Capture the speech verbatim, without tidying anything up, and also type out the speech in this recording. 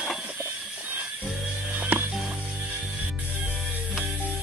(no speech)